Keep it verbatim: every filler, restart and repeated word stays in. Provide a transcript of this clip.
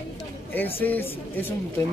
Ese es, es un tema.